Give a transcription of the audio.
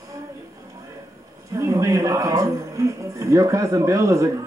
Your cousin Bill is a